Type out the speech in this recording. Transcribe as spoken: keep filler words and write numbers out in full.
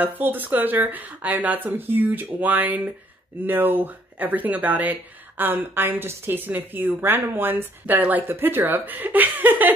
Uh, full disclosure, I am not some huge wine, know everything about it. Um, I'm just tasting a few random ones that I like the picture of.